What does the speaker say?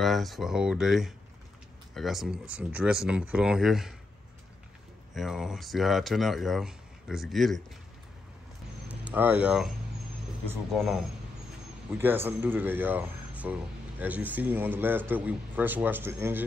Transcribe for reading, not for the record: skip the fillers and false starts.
Guys, for a whole day. I got some dressing I'm gonna put on here. And see how it turned out, y'all. Let's get it. All right, y'all. This is what's going on. We got something to do today, y'all. So as you see on the last clip, we pressure washed the engine.